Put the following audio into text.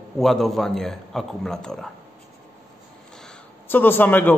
ładowanie akumulatora. Co do samego